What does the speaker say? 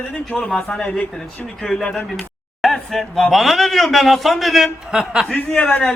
Dedim ki oğlum Hasan'ı eleyek dedim. Şimdi köylülerden birini dersen Bana ne diyorsun, ben Hasan dedim. Siz niye ben